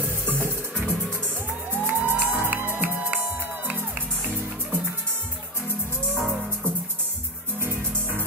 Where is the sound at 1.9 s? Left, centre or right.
Right.